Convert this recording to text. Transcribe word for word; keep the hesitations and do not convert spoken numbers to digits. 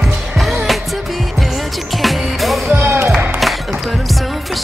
I like to be educated, but I'm so frustrated.